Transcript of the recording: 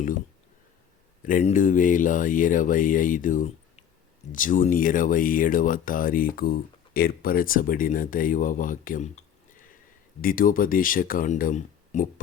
2025 June 27వ తారీఖు ఏర్పరచబడిన దైవవాక్యం ద్వితీయోపదేశకాండం.